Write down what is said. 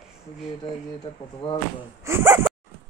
এই যে এটা কতবার কয়।